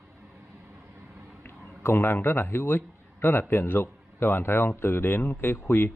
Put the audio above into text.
Công năng rất là hữu ích, rất là tiện dụng. Các bạn thấy không, từ đến cái khuy.